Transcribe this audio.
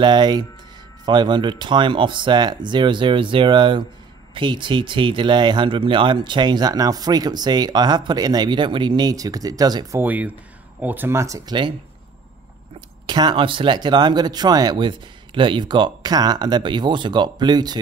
Delay 500, time offset 000, PTT delay 100 million. I haven't changed that now. Frequency, I have put it in there, but you don't really need to because it does it for you automatically. Cat, I've selected. I'm going to try it with, look, you've got cat and then, but you've also got Bluetooth.